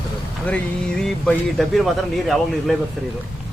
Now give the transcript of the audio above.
ಅಂದರೆ ಈ ಡಬ್ಬಿಲಿ ಮಾತ್ರ ನೀರು ಯಾವಾಗಲೂ ಇರಲೇಬೇಕು ಸರ್ ಇದು.